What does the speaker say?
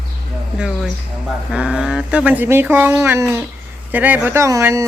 โดย ทางบ้าน ตัวมันสิมีของอันจะได้บ่ต้องอัน